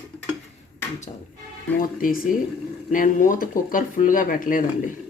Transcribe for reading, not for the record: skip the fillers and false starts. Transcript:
ఉంచాలి. మూత తీసి, నేను మూత కుక్కర్ ఫుల్గా పెట్టలేదండి.